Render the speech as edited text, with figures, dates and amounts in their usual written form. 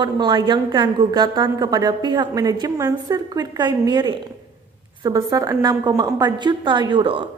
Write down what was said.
Melayangkan gugatan kepada pihak manajemen sirkuit Kymi Ring sebesar 6,4 juta euro.